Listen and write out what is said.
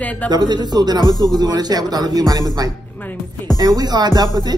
The Potential Two, the number two, because we want to chat with all of you. My name is Mike. My name is Kate. And we are The Potential.